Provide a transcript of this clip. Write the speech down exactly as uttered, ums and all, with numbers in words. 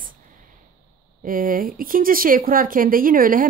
Ee, ikinci şeyi kurarken de yine öyle.